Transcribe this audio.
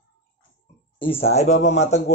ఈ సాయిబాబా మతం.